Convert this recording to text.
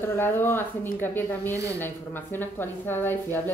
Otro lado, hacen hincapié también en la información actualizada y fiable.